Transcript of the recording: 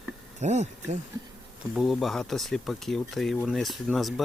Так. То було багато сліпаків, та й вони нас.